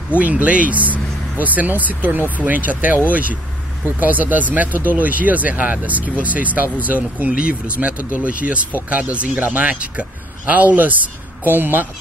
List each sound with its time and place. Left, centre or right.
0.2 s speech: right